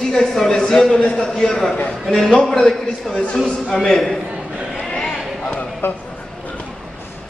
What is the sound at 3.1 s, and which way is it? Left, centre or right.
Speech, centre.